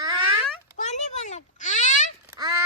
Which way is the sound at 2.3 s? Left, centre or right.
Centre.